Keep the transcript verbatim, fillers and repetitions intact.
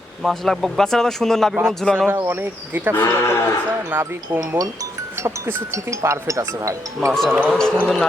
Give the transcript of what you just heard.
মাশাআল্লাহ, বাচ্চারা তো সুন্দর নাভি কম্বল ঝুলানো। বাচ্চাটা অনেক গেটআপ বাচ্চা, নাভি কম্বল সবকিছু থেকেই পারফেক্ট আছে ভাই। মাশাআল্লাহ, অনেক সুন্দর।